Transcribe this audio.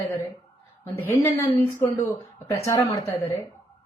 ಇದ್ದಾರೆ, ಒಂದು ಹೆಣ್ಣನ್ನ ನಿಲ್ಸ್ಕೊಂಡು ಪ್ರಚಾರ ಮಾಡ್ತಾ ಇದ್ದಾರೆ.